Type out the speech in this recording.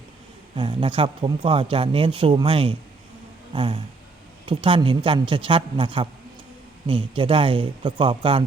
นะครับ ผมก็จะเน้นซูมให้ ทุกท่านเห็นกันชัดๆนะครับ นี่จะได้ประกอบการ